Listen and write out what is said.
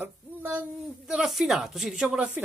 Raffinato, sì, diciamo raffinato.